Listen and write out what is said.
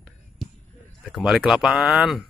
Kita kembali ke lapangan.